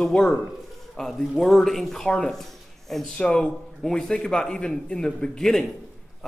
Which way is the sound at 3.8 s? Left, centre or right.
Centre.